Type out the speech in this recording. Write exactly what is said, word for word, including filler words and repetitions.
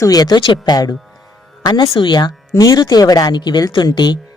అనసూయతో చెప్పాడు. అనసూయ నీరు తేవడానికి వెళ్తుంటే.